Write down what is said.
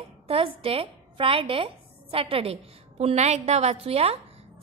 Thursday, Friday, Saturday. पुन्हा एकदा वाचूया.